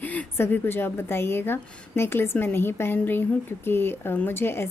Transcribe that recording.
सभी कुछ आप बताइएगा। नेकलेस मैं नहीं पहन रही हूँ क्योंकि मुझे।